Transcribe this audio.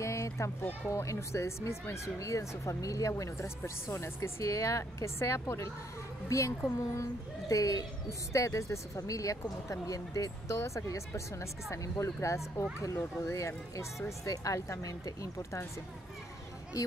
Tampoco en ustedes mismos, en su vida, en su familia o en otras personas, que sea por el bien común de ustedes, de su familia, como también de todas aquellas personas que están involucradas o que lo rodean. Esto es de altamente importancia. Y